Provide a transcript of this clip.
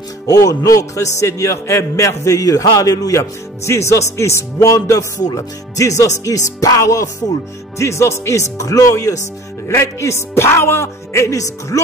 Oh, notre Seigneur est merveilleux. Hallelujah. Jesus is wonderful. Jesus is powerful. Jesus is glorious. Let his power and his glory.